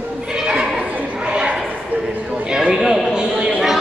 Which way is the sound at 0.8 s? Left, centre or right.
Right.